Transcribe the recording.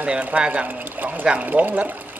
Thì mình pha khoảng gần 4 lít.